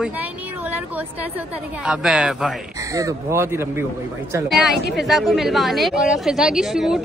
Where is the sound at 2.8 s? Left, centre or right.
Centre.